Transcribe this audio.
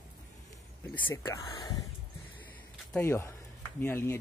Pra ele secar. Tá aí, ó, minha linha.